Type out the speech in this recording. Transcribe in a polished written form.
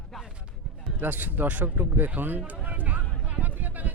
Just দর্শকটুক দেখুন।